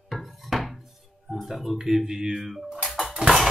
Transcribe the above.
That will give you